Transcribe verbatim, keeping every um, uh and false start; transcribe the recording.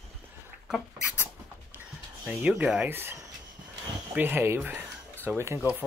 Come. Now you guys behave so we can go for